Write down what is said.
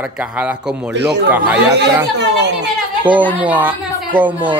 Carcajadas como locas allá atrás. Como